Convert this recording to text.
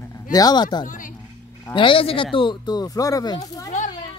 De Avatar. Mira, Jessica, tu flor, ve.